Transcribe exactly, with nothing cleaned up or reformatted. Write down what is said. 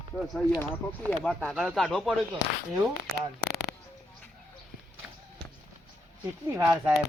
તો સહી યાર, હા કોકી યાર, બા કાગળ કાઢવો પડે કે. એવું? તાન. કેટલી વાર સાહેબ?